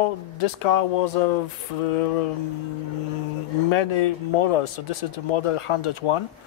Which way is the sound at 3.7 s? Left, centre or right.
Left.